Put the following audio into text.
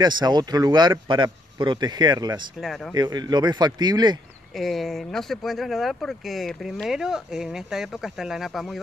A otro lugar para protegerlas. Claro. ¿Lo ves factible? No se pueden trasladar porque primero en esta época está la napa muy